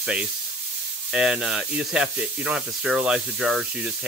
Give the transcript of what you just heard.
Space. And you just have to, you don't have to sterilize the jars. You just